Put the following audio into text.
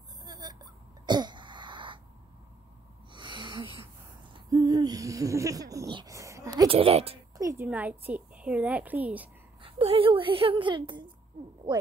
I did it! Please do not hear that, please. By the way, I'm gonna... Wait.